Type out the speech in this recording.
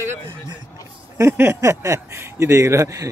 ये देख रहे हो।